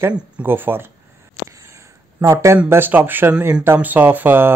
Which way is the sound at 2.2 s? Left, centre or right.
Right.